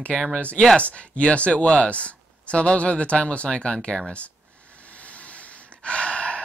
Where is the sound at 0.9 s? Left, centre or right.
Left.